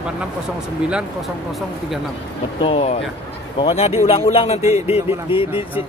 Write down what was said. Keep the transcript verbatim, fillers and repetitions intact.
Delapan enam nol sembilan nol nol tiga enam. Betul. Ya. Pokoknya diulang-ulang nanti di di di, di, di,